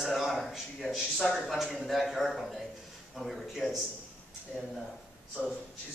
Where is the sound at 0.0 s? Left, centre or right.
Centre.